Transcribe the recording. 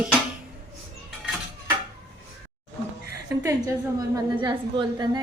त्यांच्यासमोर मला जास्त बोलता नाही.